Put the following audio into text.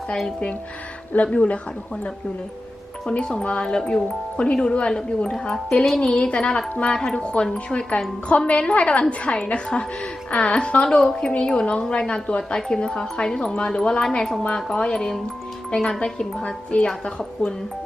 ใจจริงๆ love you เลยค่ะทุกคน love you เลย คนที่ส่งมา love you คนที่ดูด้วย love you นะคะซีรีส์นี้จะน่ารักมากถ้าทุกคนช่วยกันคอมเมนต์ให้กำลังใจนะคะน้องดูคลิปนี้อยู่น้องรายงานตัวใต้คลิปนะคะ ใครที่ส่งมาหรือว่าร้านไหนส่งมาก็อย่าลืมรายงานใต้คลิปนะคะจีอยากจะขอบคุณ